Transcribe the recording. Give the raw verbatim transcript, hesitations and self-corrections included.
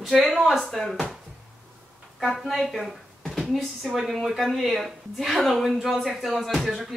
Джейн Остин. Катнеппинг. Не сегодня мой конвейер. Диана Уин Джонс, я хотела назвать ее Жаклин.